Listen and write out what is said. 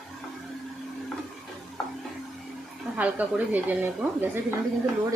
হালকা করে ভেজে নেব। গ্যাসের ফ্লেমটা কিন্তু লো।